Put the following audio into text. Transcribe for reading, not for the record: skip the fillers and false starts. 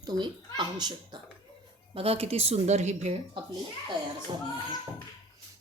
तुम्ही पाहू शकता. बघा किती सुंदर ही भेळ आपली तयार झाली आहे.